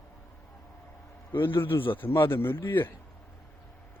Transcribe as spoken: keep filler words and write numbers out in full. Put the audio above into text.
Öldürdün zaten. Madem öldü ye.